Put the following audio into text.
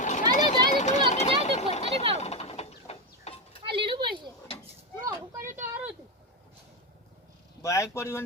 જાજે જાજે, તું આગળ જા, તું ભરતરી ભાવ. આ લીલું પડશે, થોડું આઘું કર્યું તો સારું હતું. બાઈક પડ્યું.